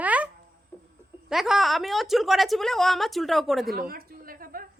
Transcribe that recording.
হ্যাঁ দেখো, আমি ওর চুল করেছি বলে ও আমার চুলটাও করে দিল। আমার চুল দেখাবা।